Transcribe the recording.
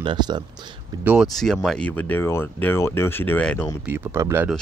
Understand? Mi doubt CMY even deh round, deh she deh right now, mi people. Probably a just